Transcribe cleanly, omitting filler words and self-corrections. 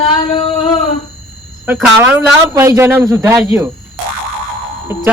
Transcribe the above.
પણ ખાવાનું લાવો, પછી જન્મ સુધારજો.